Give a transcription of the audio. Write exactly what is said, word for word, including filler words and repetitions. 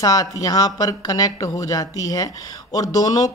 साथ यहाँ पर कनेक्ट हो जाती है और दोनों।